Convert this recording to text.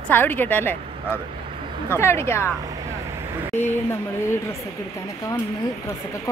ചായ കുടിക്കട്ടെ അല്ലേ? അതെ, ചായ കുടിക്കാം. നമ്മൾ ഡ്രസ്സൊക്കെ എടുക്കാനൊക്കെ വന്ന് ഡ്രസ്സൊക്കെ.